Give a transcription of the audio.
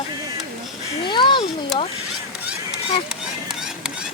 Niye olmuyor? Heh.